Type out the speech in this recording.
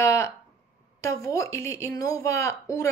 того или иного уровня.